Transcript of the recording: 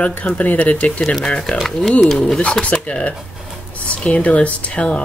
Drug company that addicted America. Ooh, this looks like a scandalous tell-all.